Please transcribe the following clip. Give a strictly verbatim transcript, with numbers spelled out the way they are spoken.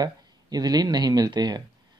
Easily नहीं मिलते हैं।